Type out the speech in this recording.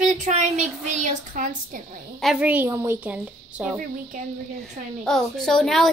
We're gonna try and make videos constantly. Every weekend. So every weekend we're gonna try and make. Oh, so now.